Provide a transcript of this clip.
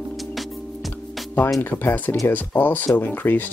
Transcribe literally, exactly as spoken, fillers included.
Line capacity has also increased.